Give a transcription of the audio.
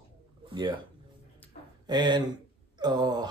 Yeah. And